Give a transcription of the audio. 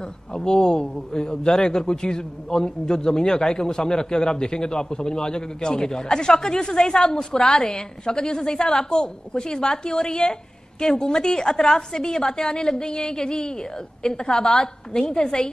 अब वो ज़ाहिर है अगर कोई चीज़ जो ज़मीनी हकाइक उनके सामने रख के अगर आप देखेंगे तो आपको समझ में आ जाएगा कि क्या होने जा रहा है। अच्छा, शौकत यूसुफज़ई साहब मुस्कुरा रहे हैं। शौकत यूसुफज़ई साहब, आपको खुशी इस बात की हो रही है कि हुकूमती अतराफ से भी ये बातें आने लग गई हैं कि जी इंतखाबात नहीं थे सही?